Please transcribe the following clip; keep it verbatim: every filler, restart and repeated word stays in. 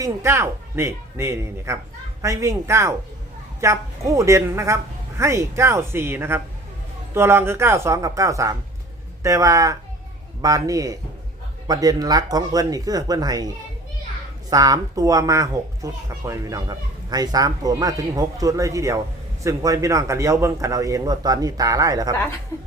วิ่ง เก้า นี่นี่นี่นี่ครับ ให้วิ่ง เก้า จับคู่เด่นนะครับ ให้ เก้าสี่ นะครับ ตัวรองคือ เก้าสอง กับ เก้าสาม แต่ว่า บานนี่ ประเด็นหลักของเพื่อนนี่คือเพื่อนให้ สามตัวมา หก ชุดครับพ่อแม่พี่น้องครับ ให้ สาม ตัวมาถึง หก ชุดเลยทีเดียว ซึ่งพ่อแม่พี่น้องก็เลี้ยวเบิ่งกันเอาเองรถตอนนี้ตาไล่แล้วครับ